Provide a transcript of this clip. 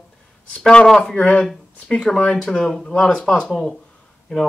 Spout off of your head, speak your mind to the loudest possible,